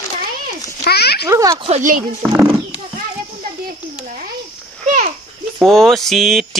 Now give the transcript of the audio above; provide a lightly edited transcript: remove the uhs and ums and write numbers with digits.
रुख, म खोलिदिन्छु। OCT।